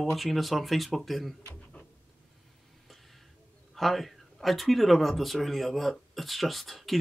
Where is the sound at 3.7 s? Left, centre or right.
Centre.